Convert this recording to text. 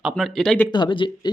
আপনার এটাই দেখতে হবে যে এই।